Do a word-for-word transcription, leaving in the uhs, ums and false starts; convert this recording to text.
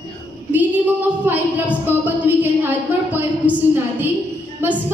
Minimum of five drops po, but we can add more po if gusto natin. Mas.